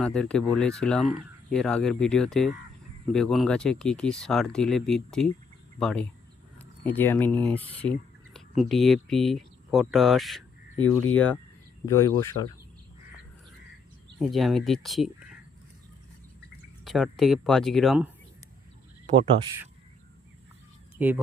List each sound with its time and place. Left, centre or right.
0.0 s speech: centre
7.4 s a sound: centre
8.7 s speech: centre
14.2 s speech: centre
16.8 s speech: centre
19.0 s speech: centre
21.0 s speech: centre